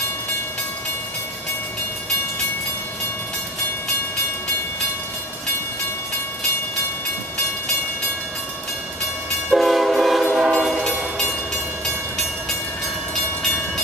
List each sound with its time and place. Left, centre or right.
9.5 s train: centre